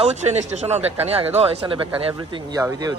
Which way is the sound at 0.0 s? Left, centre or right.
Centre.